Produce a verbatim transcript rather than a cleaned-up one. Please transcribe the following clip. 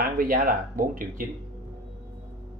Bán với giá là bốn triệu chín.